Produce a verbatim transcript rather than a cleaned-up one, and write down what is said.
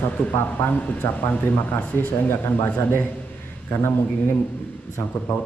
Satu papan ucapan terima kasih, saya nggak akan baca deh karena mungkin ini sangkut paut.